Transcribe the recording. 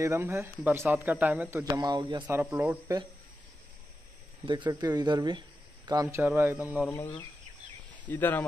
एकदम है, बरसात का टाइम है तो जमा हो गया सारा प्लॉट पे, देख सकते हो। इधर भी काम चल रहा है एकदम नॉर्मल। इधर हम।